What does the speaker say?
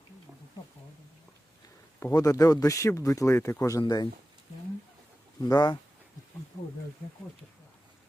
Погода, де от дощі будуть лити кожен день. Да.